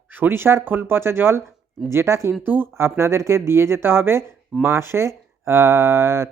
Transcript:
সরিষার খোল পচা জল, যেটা কিন্তু আপনাদেরকে দিয়ে যেতে হবে মাসে।